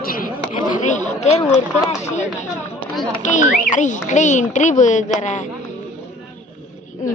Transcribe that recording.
अरे जरा हे कर, वर कर अशी काही. अरे इकडे एंट्री बघ जरा.